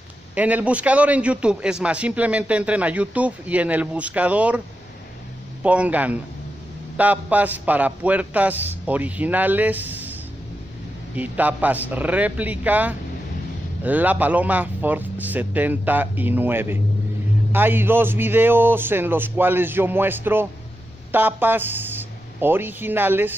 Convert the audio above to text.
En el buscador en YouTube, es más, simplemente entren a YouTube y en el buscador pongan tapas para puertas originales y tapas réplica La Paloma Ford 79. Hay dos videos en los cuales yo muestro tapas originales.